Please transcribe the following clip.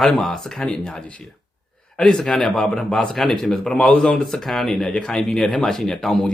မှာစခန်းတွေအများကြီးရှိတယ်။အဲ့ဒီစခန်းတွေကဘာစခန်းတွေဖြစ်မလဲ။ပထမဦးဆုံးစခန်းအနေနဲ့ရခိုင်ပြည်နယ်ထဲမှာရှိနေတဲ့တောင်ပုံ။